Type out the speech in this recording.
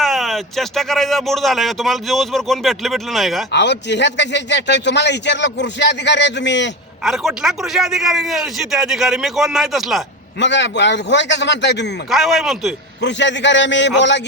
चेष्टा करायचा मूड झालाय का तुम्हाला? दिवसभर कोण भेटलं भेटलं नाही का? अहो, ह्यात कशाची चेष्टा आहे? तुम्हाला विचारलं, कृषी अधिकारी आहे तुम्ही. अरे, कुठला कृषी अधिकारी, शेती अधिकारी? मी कोण नाही तसला. मग होय कसं म्हणताय तुम्ही मग? काय होय म्हणतोय? कृषी अधिकारी आहे मी, बोला.